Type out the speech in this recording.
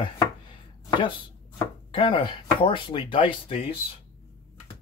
Just kind of coarsely dice these.